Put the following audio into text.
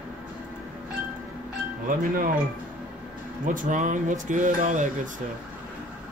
Let me know what's wrong, what's good, all that good stuff.